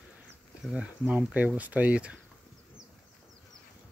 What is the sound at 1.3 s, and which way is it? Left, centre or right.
Speech, right.